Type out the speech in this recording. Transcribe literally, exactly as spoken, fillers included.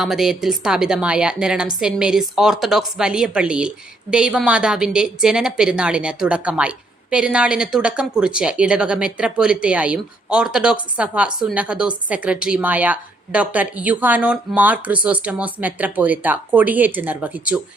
നാമധേയത്തിൽ സ്ഥാപിതമായ Niranam saint Mary's orthodox വലിയ പള്ളിയിൽ ദൈവമാതാവിന്റെ ജനന പെരുന്നാളിന് തുടക്കമായി. പെരുന്നാളിന് തുടക്കം കുറിച്ച് ഇടവക മെത്രാപ്പോലിത്തയായും ഓർത്തഡോക്സ് സഭ സുന്നഹദോസ് സെക്രട്ടറിയുമായ ഡോക്ടർ യുഹാനോൻ മാർ ക്രിസോസ്റ്റമോസ് മെത്രാപ്പോലിത്ത കൊടിയേറ്റ് നിർവഹിച്ചു.